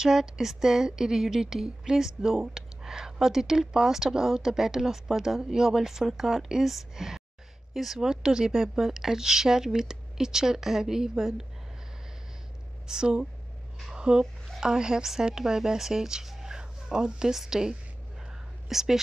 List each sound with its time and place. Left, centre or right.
0.0 s a woman's voice: centre
12.8 s a woman's voice: centre